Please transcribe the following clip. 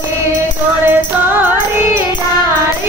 તોડે સોરી.